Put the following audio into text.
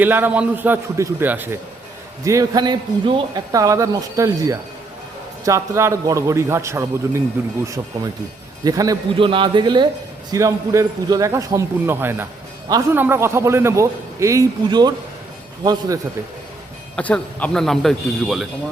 জেলার মানুষরা ছুটে ছুটে আসে, যে এখানে পুজো একটা আলাদা নস্টালজিয়া। চাতরার গড়গড়িঘাট সার্বজনীন দুর্গোৎসব কমিটি, যেখানে পুজো না দেখলে শ্রীরামপুরের পুজো দেখা সম্পূর্ণ হয় না। আসুন আমরা কথা বলে নেব এই পুজোর সদস্যদের সাথে। আচ্ছা, আপনার নামটা একটু যদি বলেন।